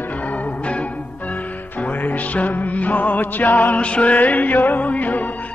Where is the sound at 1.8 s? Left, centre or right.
Left.